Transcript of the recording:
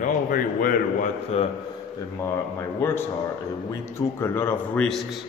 Know very well what my works are. We took a lot of risks.